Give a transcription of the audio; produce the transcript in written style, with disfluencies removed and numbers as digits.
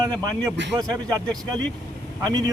माननीय भुजबळ साहेबांच्या अध्यक्षतेखाली आम्ही.